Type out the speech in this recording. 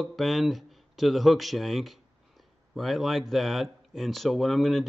Bend to the hook shank, right like that. And so what I'm going to